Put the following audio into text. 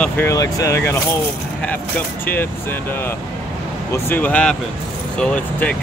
Up here, like I said, I got a whole half cup of chips, and we'll see what happens. So let's take